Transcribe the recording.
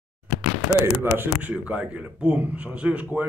Hei, hyvää syksyä kaikille. Pum, se on syyskuun.